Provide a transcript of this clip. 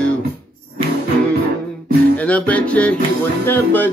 And I bet you he will never.